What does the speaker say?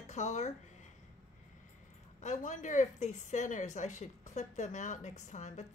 Color. I wonder if these centers, I should clip them out next time, but